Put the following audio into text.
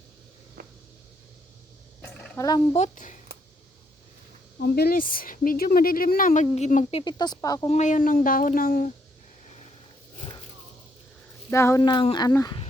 Malambot. Ang bilis. Medyo madilim na. Magpipitas pa ako ngayon ng dahon ng ano.